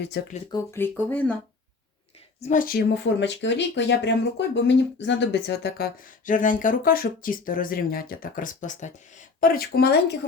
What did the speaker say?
Клійковина. Змащуємо формочки олійкою, я прям рукою, бо мені знадобиться така жирненька рука, щоб тісто розрівняти, отак розпластати. Парочку маленьких.